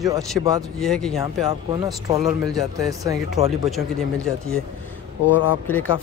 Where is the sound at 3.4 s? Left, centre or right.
Right.